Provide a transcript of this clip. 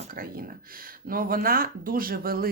Країна. Но вона дуже велика.